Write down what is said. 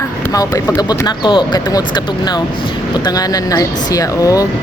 Mao pa ipag-abot nako kay tungod sa katugnaw. Butanganan na siya og.